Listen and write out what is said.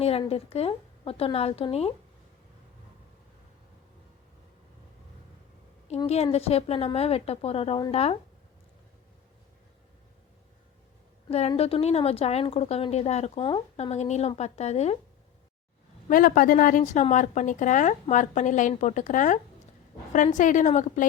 ரெண்டு இருக்குது, மொத்தம் 4 துணி. இங்கே அந்த ஷேப்பில் நம்ம வெட்ட போகிறோம் ரவுண்டாக. இந்த ரெண்டு துணி நம்ம ஜாயின் கொடுக்க வேண்டியதாக இருக்கும், நமக்கு நீளம் பத்தாது. மேலே 16 இன்ச் நான் மார்க் பண்ணிக்கிறேன். மார்க் பண்ணி லைன் போட்டுக்கிறேன். ஃப்ரண்ட் சைடு நமக்கு.